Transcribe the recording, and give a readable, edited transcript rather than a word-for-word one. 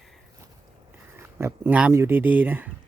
แบบงามอยู่ดีๆนะ